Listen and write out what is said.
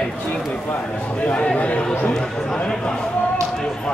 5 qua.